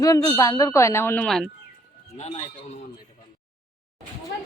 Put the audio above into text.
বান্দর কয় না হনুমান? না না, এটা হনুমান না, এটা বান্দর।